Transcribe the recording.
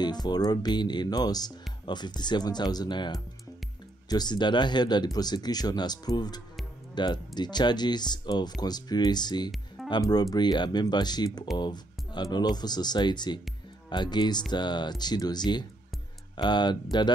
For robbing a nurse of 57,000 naira. Justice Dada held that the prosecution has proved that the charges of conspiracy, armed robbery, and membership of an unlawful society against Chidozie. Dada